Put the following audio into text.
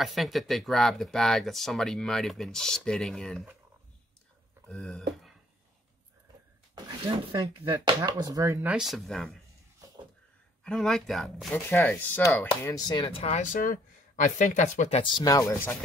I think that they grabbed the bag that somebody might have been spitting in. Ugh. I don't think that that was very nice of them. I don't like that. Okay, so hand sanitizer. I think that's what that smell is. I